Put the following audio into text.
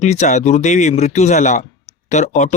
दुर्दैवी मृत्यू झाला, तर ऑटो.